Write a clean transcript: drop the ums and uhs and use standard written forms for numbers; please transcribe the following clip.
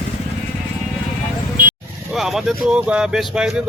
আমাদের তো বেশ কয়েকদিন।